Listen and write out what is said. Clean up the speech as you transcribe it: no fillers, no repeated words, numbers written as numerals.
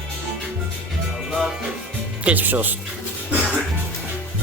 Geçmiş olsun.